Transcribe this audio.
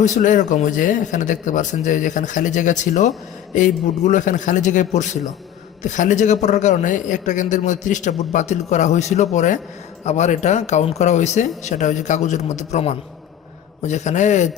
হয়েছিল এরকম, ওই যে এখানে দেখতে পাচ্ছেন যে এখানে খালি জায়গা ছিল, এই বুটগুলো এখানে খালি জায়গায় পড়ছিল। তো খালি জায়গায় পড়ার কারণে একটা কেন্দ্রের মধ্যে 30টা বুট বাতিল করা হয়েছিল, পরে আবার এটা কাউন্ট করা হয়েছে, সেটা ওই যে কাগজের মধ্যে প্রমাণ, ওই যেখানে।